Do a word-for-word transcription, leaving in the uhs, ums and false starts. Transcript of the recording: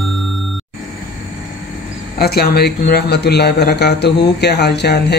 अस्सलाम वालेकुम रहमतुल्लाहि वबरकातुहू। क्या हाल चाल है?